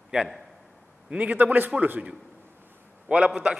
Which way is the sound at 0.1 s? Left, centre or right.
Centre.